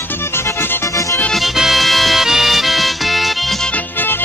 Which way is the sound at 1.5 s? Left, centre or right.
Centre.